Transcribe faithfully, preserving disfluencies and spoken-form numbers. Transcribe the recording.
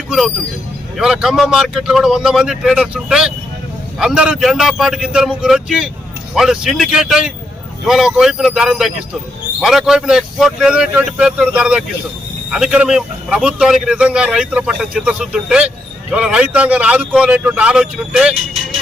గురవుతుంటాయి. ఇవాళ ఖమ్మం మార్కెట్లో కూడా వంద మంది ట్రేడర్స్ ఉంటే అందరూ జెండా పాటికి ఇద్దరు ముగ్గురు వచ్చి వాళ్ళు సిండికేట్ అయి ఇవాళ ఒకవైపున ధరను తగ్గిస్తారు, మరొక వైపున ఎక్స్పోర్ట్ లేదు అనేటువంటి పేరుతో ధర తగ్గిస్తారు. అందుకని మేము ప్రభుత్వానికి నిజంగా రైతుల పట్ల చిత్తశుద్ధి ఉంటే, ఇవాళ రైతాంగాన్ని ఆదుకోవాలనేటువంటి ఆలోచన ఉంటే.